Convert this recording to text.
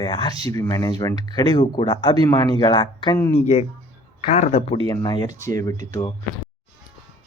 RCB management ಕಡೆಗೂ ಕೂಡ ಅಭಿಮಾನಿಗಳ ಕಣ್ಣಿಗೆ ಖಾರದ ಪುಡಿಯನ್ನು ಎರಚಿ ಬಿಟ್ಟಿತು.